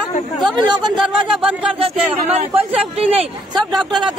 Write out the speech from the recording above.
तो भी लोगों दरवाजा बंद कर देते हैं। हमारी कोई सेफ्टी नहीं। सब डॉक्टर आते।